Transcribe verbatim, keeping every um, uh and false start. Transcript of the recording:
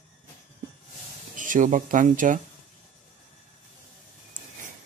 शिवभक्तांच्या.